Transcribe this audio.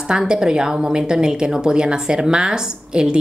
Bastante, pero llegaba un momento en el que no podían hacer más. El